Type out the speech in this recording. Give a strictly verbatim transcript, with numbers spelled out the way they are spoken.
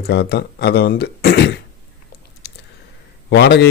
தான் அதை வந்து வாடகை.